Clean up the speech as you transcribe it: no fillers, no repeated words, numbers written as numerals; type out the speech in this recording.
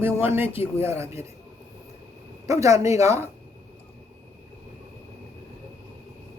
ဝမ်းနည်းကြေကွဲရတာဖြစ်တယ်။သောကြာနေ့က။